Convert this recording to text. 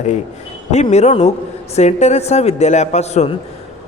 आहे. ही मिरवणूक Saint Teresa विद्यालयापासून.